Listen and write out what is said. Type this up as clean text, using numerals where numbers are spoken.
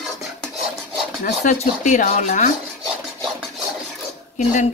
नसा छुट्टी रावला। किंडन।